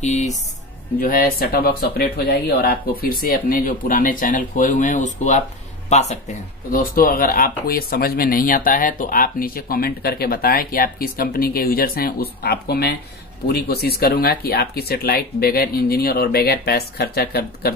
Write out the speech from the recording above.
जो है set top box operate हो जाएगी और आपको फिर से अपने जो पुराने चैनल खोए हुए हैं उसको आप पा सकते हैं। तो दोस्तों अगर आपको ये समझ में नहीं आता है तो आप नीचे कमेंट करके बताएं कि आप किस कंपनी के यूजर्स हैं। उस आपको मैं पूरी कोशिश करूंगा कि आपकी सैटेलाइट बगैर इंजीनियर और बगैर पैसा खर्चा।